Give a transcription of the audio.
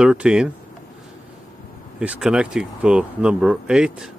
13 is connected to number 8.